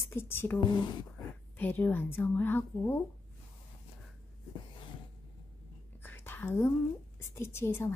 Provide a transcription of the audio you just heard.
스티치로 배를 완성을 하고 그 다음 스티치에서.